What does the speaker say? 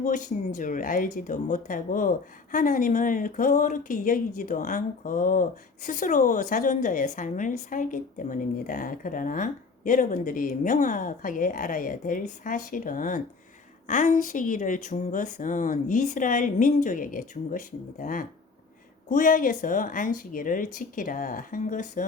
누구신 줄 알지도 못하고 하나님을 거룩히 여기지도 않고 스스로 자존자의 삶을 살기 때문입니다. 그러나 여러분들이 명확하게 알아야 될 사실은 안식일을 준 것은 이스라엘 민족에게 준 것입니다. 구약에서 안식일을 지키라 한 것은